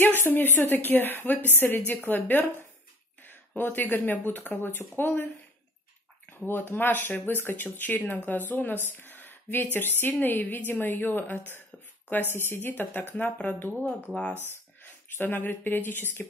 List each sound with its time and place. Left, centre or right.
0.0 s speech: left
6.3 s speech: left
14.8 s speech: left